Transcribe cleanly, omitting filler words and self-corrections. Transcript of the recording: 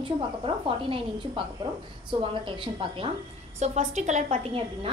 இன்ச்சும் பார்க்க போகிறோம், 49 இன்ச்சும் பார்க்க போகிறோம். ஸோ வாங்க கலெக்ஷன் பார்க்கலாம். So first colour பார்த்தீங்க அப்படின்னா